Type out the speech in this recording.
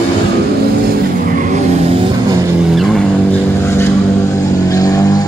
(no speech)